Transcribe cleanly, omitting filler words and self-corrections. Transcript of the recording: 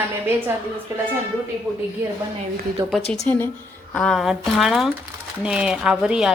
મેં 2-4 દિવસ પહેલાં છે ને તૂટી ફૂટી ઘેર બનાવી હતી, તો પછી છે ને આ ધાણા ને આ વરિયાળી.